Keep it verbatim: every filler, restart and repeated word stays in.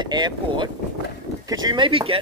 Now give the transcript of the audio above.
Airport. Could you maybe get